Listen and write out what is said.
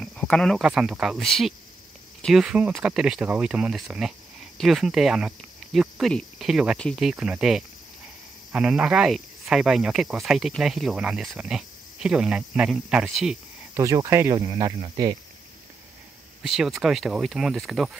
他の農家さんとか牛糞を使ってる人が多いと思うんですよね。牛糞ってゆっくり肥料が効いていくので、長い栽培には結構最適な肥料なんですよね。肥料になるし、土壌改良にもなるので、牛を使う人が多いと思うんですけど、